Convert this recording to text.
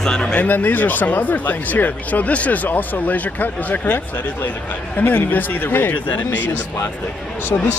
And then these are some other things here. So this is also laser cut, is that correct? Yes, that is laser cut. And then you can even see the ridges that it made in the plastic. So this